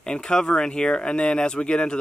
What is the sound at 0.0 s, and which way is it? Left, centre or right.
Speech, centre.